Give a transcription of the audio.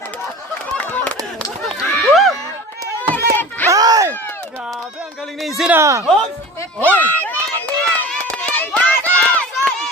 Ay! Grabe, ang galing ni Insin ah. Oy!